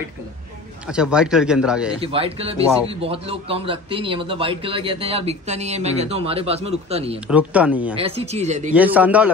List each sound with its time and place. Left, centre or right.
0.8 s a man's voice: centre
2.0 s a man's voice: centre
7.2 s a man's voice: centre
7.9 s a man's voice: centre
8.7 s a man's voice: centre